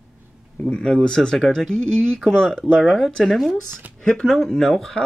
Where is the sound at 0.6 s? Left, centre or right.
Centre.